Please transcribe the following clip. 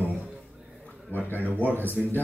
What kind of work has been done.